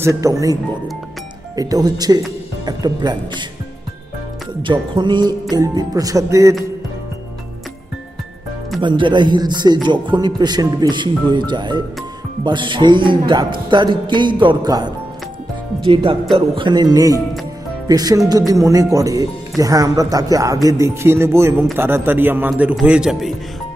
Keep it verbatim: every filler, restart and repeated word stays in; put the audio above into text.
সেটটা অনেক বড়, এটা হচ্ছে একটা ব্রাঞ্চ। যখনই এলভি প্রসাদের বাঞ্জারা হিলসে যখনই পেশেন্ট বেশি হয়ে যায় বা সেই ডাক্তারকেই দরকার, যে ডাক্তার ওখানে নেই, পেশেন্ট যদি মনে করে যে হ্যাঁ আমরা তাকে আগে দেখিয়ে নেব এবং তাড়াতাড়ি আমাদের হয়ে যাবে।